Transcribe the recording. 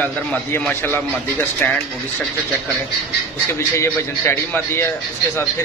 अंदर मादी है माशाल्लाह, मादी का stand, body structure check करें। उसके पीछे ये भाईजान टैडी मादी है, उसके साथ फिर।